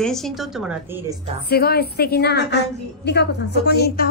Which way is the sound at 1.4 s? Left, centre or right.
Left.